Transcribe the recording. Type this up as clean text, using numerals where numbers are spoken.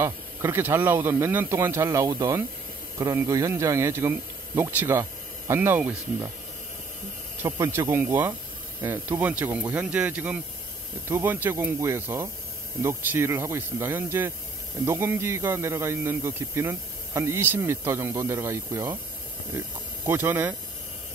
그렇게 잘 나오던, 몇 년 동안 잘 나오던 그런 그 현장에 지금 녹지가 안 나오고 있습니다. 첫 번째 공구와 두 번째 공구, 현재 지금 두 번째 공구에서 녹취를 하고 있습니다. 현재 녹음기가 내려가 있는 그 깊이는 한 20m 정도 내려가 있고요. 그 전에